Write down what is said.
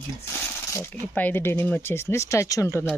Okay, పైది denim వచ్చేసింది, stretch ఉంటుంది.